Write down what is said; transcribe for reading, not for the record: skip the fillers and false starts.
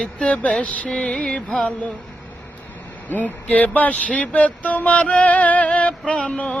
বেশি ভালো কে বাসিবে তোমারে প্রাণ।